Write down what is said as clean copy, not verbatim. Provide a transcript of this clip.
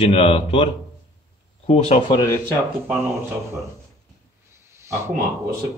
Generator cu sau fără rețea, cu panouri sau fără. Acum o să